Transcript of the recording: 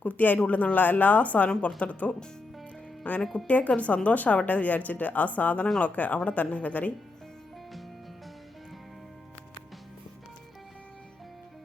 കുത്തി അതിന്റെ ഉള്ളിൽ നിന്നുള്ള എല്ലാ സാധനവും പുറത്തെടുത്തു. അങ്ങനെ കുട്ടികൾക്കൊരു സന്തോഷമാവട്ടെ എന്ന് വിചാരിച്ചിട്ട് ആ സാധനങ്ങളൊക്കെ അവിടെ തന്നെ വിതറി.